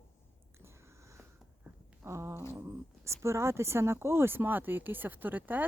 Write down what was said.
Спиратися на когось, мати якийсь авторитет.